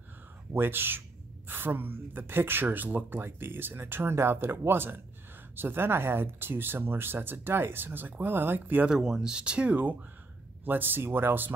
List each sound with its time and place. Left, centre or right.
0.5 s speech: right
8.8 s speech: centre; by 11.5 s right